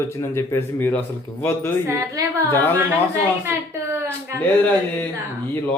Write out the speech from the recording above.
వచ్చిందని చెప్పేసి మీరు అసలు ఇవ్వద్దు. సర్లే బావ, జనాల్ని మనకు మోసం జరిగినట్టు ఇంక లేదురా అది ఈ.